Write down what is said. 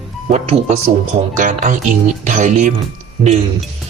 วัตถุประสงค์ของการอ้างอิงท้ายเล่ม 1.